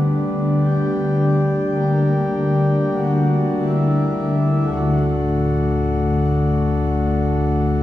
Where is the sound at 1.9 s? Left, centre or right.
Centre.